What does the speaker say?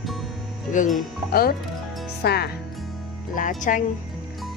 Gừng, ớt, sả, lá chanh.